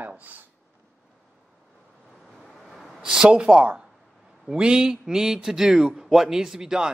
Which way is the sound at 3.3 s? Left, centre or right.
Right.